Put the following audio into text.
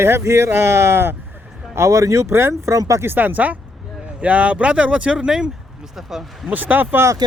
I have here our new friend from Pakistan, sir? Yeah, brother, what's your name? Mustafa. Mustafa.